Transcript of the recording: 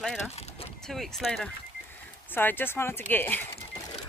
Later, 2 weeks later. So I just wanted to get